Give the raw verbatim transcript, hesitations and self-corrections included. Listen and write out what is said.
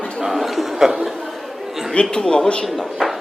아. 유튜브가 훨씬 나아.